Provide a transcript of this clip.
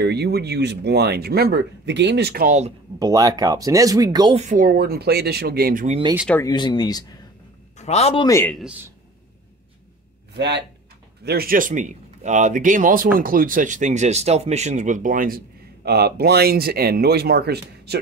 You would use blinds. Remember, the game is called BlackOps, and as we go forward and play additional games, we may start using these. Problem is that there's just me. The game also includes such things as stealth missions with blinds and noise markers. So